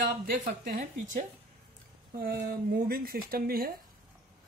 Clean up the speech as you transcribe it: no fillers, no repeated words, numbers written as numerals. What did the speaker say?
आप देख सकते हैं पीछे मूविंग सिस्टम भी है।